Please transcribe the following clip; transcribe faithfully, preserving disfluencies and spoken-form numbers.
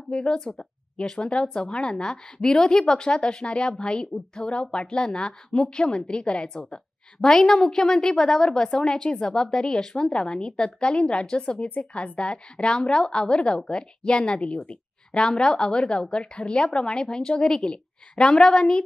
वेगळंच होतं. यशवंतराव चव्हाणांना विरोधी पक्षात असणाऱ्या भाई उद्धवराव पाटलांना मुख्यमंत्री करायचं होतं. भाईंना मुख्यमंत्री पदावर बसवण्याची जबाबदारी यशवंतरावांनी तत्कालीन राज्यसभेचे खासदार रामराव आवरगावकर यांना दिली होती. रामराव आवरगावकर ठरल्याप्रमाणे भाईंच्या घरी गेले. रामरावांनी